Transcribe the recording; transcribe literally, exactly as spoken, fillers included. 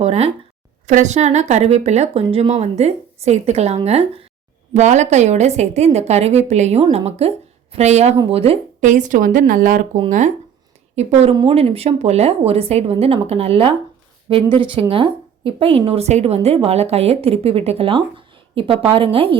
போகிறேன். ஃப்ரெஷ்ஷான கருவேப்பிலை கொஞ்சமாக வந்து சேர்த்துக்கலாங்க. வாழைக்காயோடு சேர்த்து இந்த கருவேப்பிலையும் நமக்கு ஃப்ரை ஆகும்போது டேஸ்ட் வந்து நல்லா இருக்குங்க. இப்போ ஒரு மூணு நிமிஷம் போல் ஒரு சைடு வந்து நமக்கு நல்லா வெந்துருச்சுங்க. இப்போ இன்னொரு சைடு வந்து வாழைக்காயை திருப்பி விட்டுக்கலாம். இப்போ பாருங்கள்.